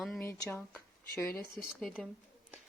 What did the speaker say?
Yanmayacak. Şöyle süsledim.